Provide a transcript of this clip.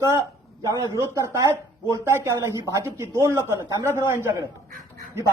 ज्यावेळेला विरोध करतायत, बोलतायत, त्यावेळेला ही भाजपची दोन लोक, कॅमेरा फिरवा यांच्याकडे. ही.